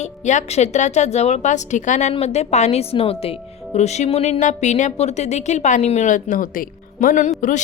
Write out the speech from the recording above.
या क्षेत्राच्या जवळपास ठिकाणांमध्ये पाणीच नव्हते. ऋषीमुनींना पिण्यापुरते देखील पाणी मिळत नव्हते. म्हणून.